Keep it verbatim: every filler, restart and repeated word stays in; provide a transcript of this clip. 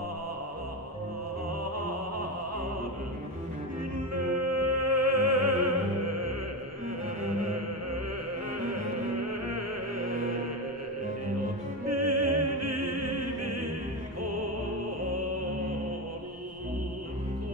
In